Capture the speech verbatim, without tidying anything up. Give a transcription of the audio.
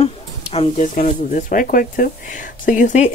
I'm just gonna do this right quick too. So you see.